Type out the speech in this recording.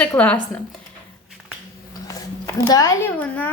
Класно. Далі вона.